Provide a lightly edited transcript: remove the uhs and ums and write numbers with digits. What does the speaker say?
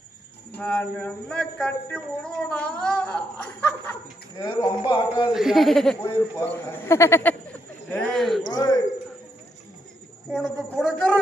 நான் என்ன கட்டி விடுவேனா? ரொம்ப ஆட்டாது, போயிருப்பாங்க. டேய், உனக்கு கொடுக்கற.